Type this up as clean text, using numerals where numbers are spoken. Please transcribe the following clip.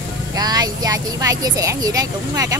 Rồi giờ chị Mai chia sẻ gì đây cũng cảm.